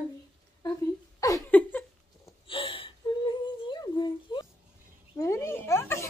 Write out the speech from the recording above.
Abby. Look at you, Becky. Ready?